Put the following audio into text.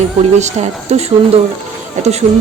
পরিবেশটা এত সুন্দর, এত সুন্দর।